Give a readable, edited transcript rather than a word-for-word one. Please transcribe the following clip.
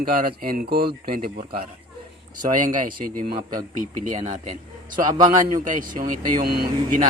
Carats and gold 24 karat. So ayan guys, ito yung mga pagpipilian natin. So abangan nyo guys, yung ito yung.